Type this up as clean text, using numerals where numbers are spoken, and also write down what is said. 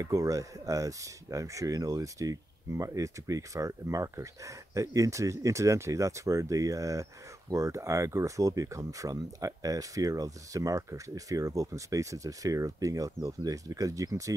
Agora, as I'm sure you know, is the Greek for market. Incidentally, that's where the word agoraphobia comes from, a fear of the market, a fear of open spaces, a fear of being out in open spaces, because you can see